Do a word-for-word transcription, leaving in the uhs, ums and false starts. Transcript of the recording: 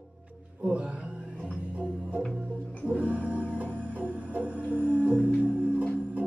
Why?